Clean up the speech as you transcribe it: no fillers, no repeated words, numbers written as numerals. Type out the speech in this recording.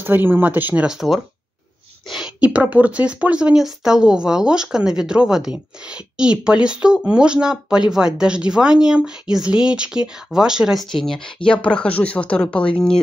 Растворимый маточный раствор. И пропорции использования: столовая ложка на ведро воды. И по листу можно поливать дождеванием из леечки ваши растения. Я прохожусь во второй половине.